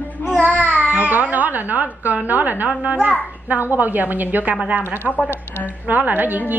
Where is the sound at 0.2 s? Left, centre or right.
Left.